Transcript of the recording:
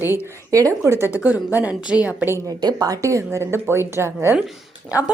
இடம் கொடுத்ததுக்கு ரொம்ப நன்றி அப்படின்னுட்டு பாட்டி அங்கேருந்து போயிடுறாங்க. அப்போ.